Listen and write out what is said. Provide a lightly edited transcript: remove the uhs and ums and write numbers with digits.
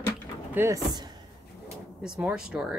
This is more storage.